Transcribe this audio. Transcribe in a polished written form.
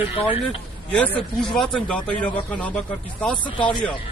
Տարիներ ես էլ բուժված եմ դատաիրավական համակարգից 10 տարի է։